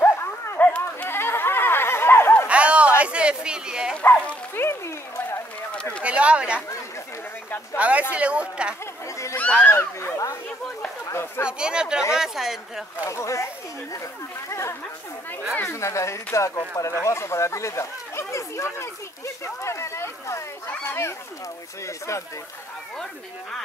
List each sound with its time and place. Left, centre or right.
0.6 s a sound: left
2.4 s a sound: centre
4.6 s a sound: left
6.0 s speech: centre
7.7 s speech: centre
9.4 s speech: left
9.7 s speech: left
11.4 s a woman's voice: centre
13.0 s speech: left
14.5 s speech: left